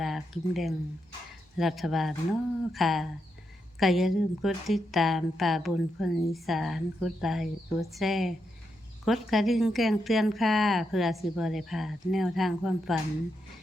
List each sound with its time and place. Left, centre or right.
0.0 s a woman's voice: centre